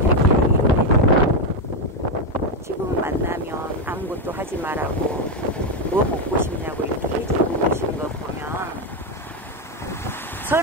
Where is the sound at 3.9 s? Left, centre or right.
Right.